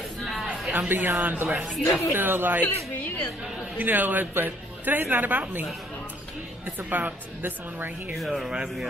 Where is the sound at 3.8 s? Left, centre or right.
Right.